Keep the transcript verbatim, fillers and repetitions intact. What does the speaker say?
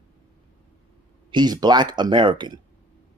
He's Black American.